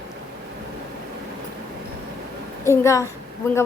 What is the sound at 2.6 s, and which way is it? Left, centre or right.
Speech, centre.